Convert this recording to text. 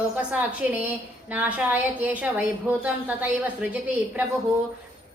లోకసాక్షిణి నాశాయత్యేష వైభూతం తథైవ సృజతి ప్రభుః.